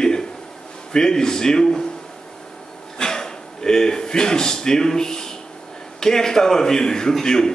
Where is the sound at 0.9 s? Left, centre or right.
Centre.